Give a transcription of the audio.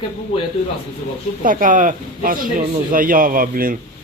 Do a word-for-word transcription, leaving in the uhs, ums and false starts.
Таке було, я той раз визивав. Що Так, а, а Нічого не що, ну рішили. Заява, блін.